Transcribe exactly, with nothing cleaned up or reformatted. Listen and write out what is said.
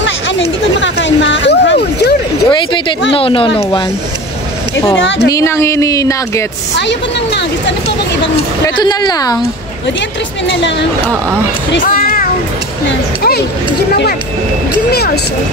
Ma- ano, hindi ko makakain maanghang. Wait, wait, wait. No, no, no. One. Oh. Ito na. Ninang ini nuggets. Ayaw ko ng nuggets. Ano pa bang ibang... Ito na lang. O di, ang crispy na lang. Oo. Crispy na. Hey, you know what? Give me also.